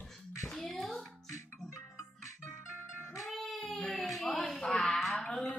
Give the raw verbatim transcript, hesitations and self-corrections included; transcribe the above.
Two, three. Xạo.